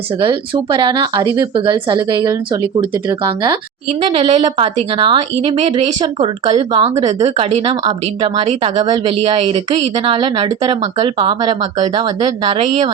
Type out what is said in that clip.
அரசுகள் சூப்பரான அறிவிப்புகள், சலுகைகள்னு சொல்லி கொடுத்துட்டு இருக்காங்க. இந்த நிலையில பார்த்தீங்கன்னா இனிமேல் ரேஷன் பொருட்கள் வாங்குறது கடினம் அப்படின்ற மாதிரி தகவல் வெளியாயிருக்கு. இதனால நடுத்தர மக்கள், பாமர மக்கள் தான் வந்து நிறைய.